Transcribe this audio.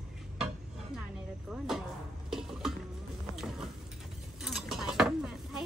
Nồi này là của này. Xài cũng thấy.